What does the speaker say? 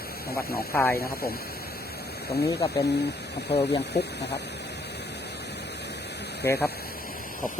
จังหวัดหนองคายนะครับผม ตรงนี้ก็เป็นอำเภอเวียงคุกนะครับ โอเคครับ ขอบ